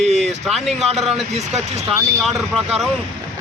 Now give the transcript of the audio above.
ఈ standing order అని తీసుకొచ్చి స్టాండింగ్ ఆర్డర్ ప్రకారం.